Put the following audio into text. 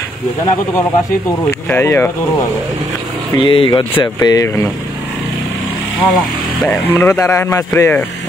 Biasanya aku tuh lokasi turu iki. Ayo. Turu aku. Piye konsepe ngono? Alah. Nek menurut arahan Mas Bre.